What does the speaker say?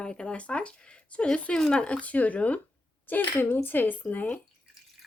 Arkadaşlar. Şöyle suyumu ben açıyorum. Cezvemin içerisine.